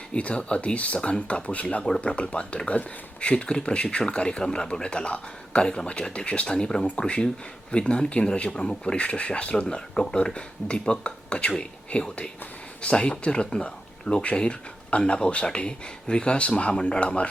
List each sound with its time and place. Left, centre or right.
0.1 s speech: left
9.6 s speech: centre
10.2 s speech: left